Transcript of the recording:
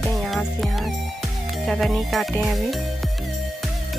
हैं यहाँ से यहाँ, ज़्यादा नहीं काटे हैं अभी।